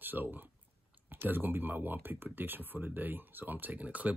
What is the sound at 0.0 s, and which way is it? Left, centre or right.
Speech, right.